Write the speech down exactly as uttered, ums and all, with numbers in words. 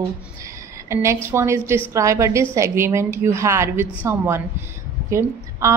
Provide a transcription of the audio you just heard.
And next one is describe a disagreement you had with someone. Okay.